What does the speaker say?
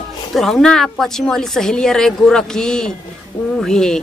तोर हौ ना पश्चिम वाली सहेलिया रहे गोरकी उहे।